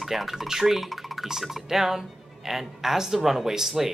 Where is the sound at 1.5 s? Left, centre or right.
Centre.